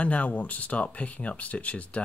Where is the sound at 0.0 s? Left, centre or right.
Left.